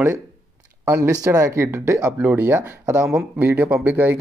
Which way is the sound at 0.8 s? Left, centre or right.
Right.